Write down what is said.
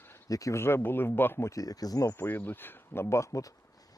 Які вже були в Бахмуті, які знов поїдуть на Бахмут.